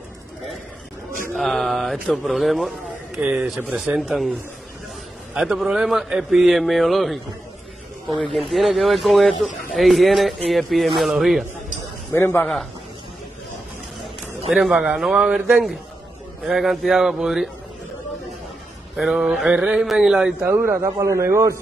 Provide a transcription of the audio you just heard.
A estos problemas que se presentan, a estos problemas epidemiológicos, porque quien tiene que ver con esto es higiene y epidemiología. Miren para acá, miren para acá, no va a haber dengue, mira qué cantidad de agua podrida. Pero el régimen y la dictadura tapan los negocios.